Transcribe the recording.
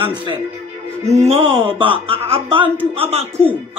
Ngangihleka ngoba abantu abakhulu.